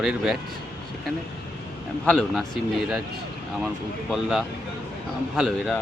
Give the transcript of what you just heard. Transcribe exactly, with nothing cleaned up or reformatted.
পরের ব্যাচ, সেখানে ভালো নাসিম, মেরাজ, আমার উৎপলদা ভালো এরা।